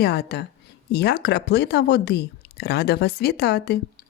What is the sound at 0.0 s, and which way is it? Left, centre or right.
Speech, left.